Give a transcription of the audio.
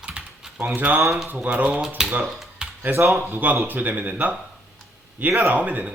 Function 소괄호 중괄호 해서 누가 노출되면 된다? 얘가 나오면 되는.